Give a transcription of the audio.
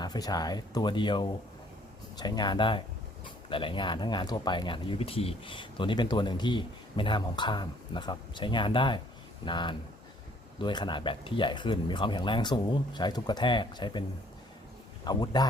ไฟฉายตัวเดียว ใช้งานได้ หลาย ๆ งานทั้งงานทั่วไปงานยุทธวิธี ตัวนี้เป็นตัวหนึ่งที่ไม่น่ามองข้ามนะครับ ใช้งานได้นาน ด้วยขนาดแบตที่ใหญ่ขึ้น มีความแข็งแรงสูง ใช้ทุบกระแทก ใช้เป็น อาวุธได้